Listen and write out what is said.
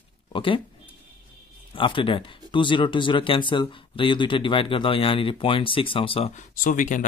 Okay, after that 2020 cancel र यो दुईटा divide गर्दा यहाँनिर 0.6 आउँछ। So we can.